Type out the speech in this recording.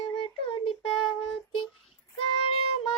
वटोली पाहती. काळ्या.